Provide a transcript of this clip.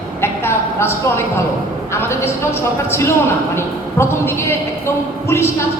একটা রাষ্ট্র অনেক ভালো। আমাদের দেশে যখন সরকার ছিলও না, মানে প্রথম দিকে একদম পুলিশ কাজ।